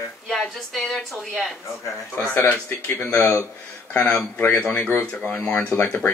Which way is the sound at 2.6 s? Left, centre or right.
Left.